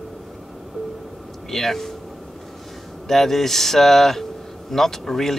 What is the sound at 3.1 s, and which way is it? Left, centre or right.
A man's voice, centre.